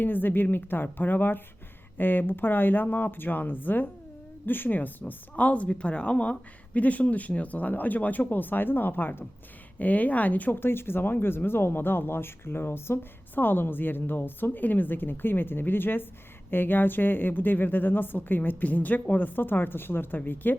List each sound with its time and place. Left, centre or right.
0.0 s a woman's voice: left
10.6 s a woman's voice: left